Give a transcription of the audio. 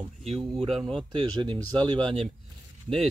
I uravnoteženim zalivanjem.